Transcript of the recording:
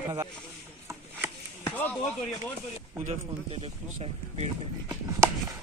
बहुत बढ़िया, बहुत बढ़िया। उधर फोन पे देखो सब पेड़ पे।